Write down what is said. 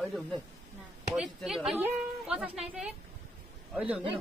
अहिले हुँदैन। 50 नाइसकेको। अहिले हुँदैन।